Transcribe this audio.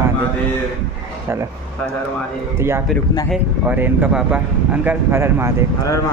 चलो हर हर महादेव। तो यहाँ पे रुकना है। और इनका पापा अंकल हर हर महादेव। हर हर।